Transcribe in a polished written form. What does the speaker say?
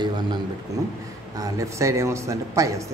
1 అని పెట్టుకున్నాం. Left side ఏమొస్తుందంటే పై వస్తుంది.